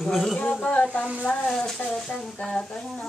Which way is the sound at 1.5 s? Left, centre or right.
Centre.